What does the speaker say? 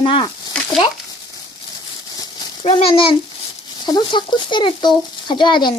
아, 그래? 그러면은 자동차 코스를 또 가져와야 되는.